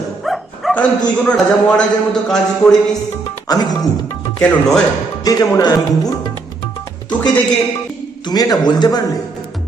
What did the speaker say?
কারণ তুই কোনো রাজা মহারাজের মতো কাজ করিনিস। আমি কুকুর কেন নয়? দেখে মনে হয় আমি কুকুর? তোকে দেখে তুমি এটা বলতে পারলে?